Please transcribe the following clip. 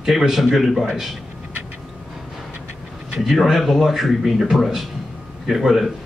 Gave us some good advice. Said, you don't have the luxury of being depressed. Get with it.